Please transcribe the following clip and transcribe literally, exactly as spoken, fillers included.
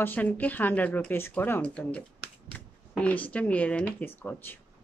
లోషన్కి hundred rupees కూడా ఉంటుంది. మీ ఇష్టం, ఏదైనా తీసుకోవచ్చు.